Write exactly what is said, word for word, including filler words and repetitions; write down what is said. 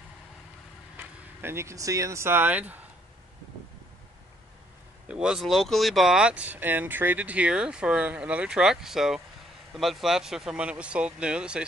And you can see inside, it was locally bought and traded here for another truck. So the mud flaps are from when it was sold new that say